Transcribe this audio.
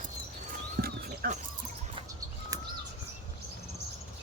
ไม่เอา